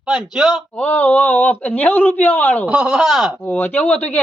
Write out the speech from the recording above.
પંચો. ઓ ઓ ઓ 90 રૂપિયા વાળો. વાહ. ઓ તેવું હતું કે.